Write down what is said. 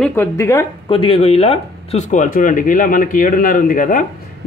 కొద్దిగా కొద్దిగా ఇలా చూసుకోవాలి. చూడండి ఇలా మనకి 7.5 ఉంది కదా.